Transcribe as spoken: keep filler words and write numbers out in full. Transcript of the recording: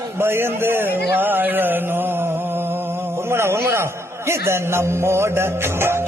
பயந்து வாழணும். உண்மைதான், உண்மைதான். இத நம்மோட.